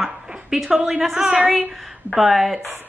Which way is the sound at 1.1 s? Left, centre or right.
Right.